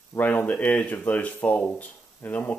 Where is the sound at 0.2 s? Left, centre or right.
Left.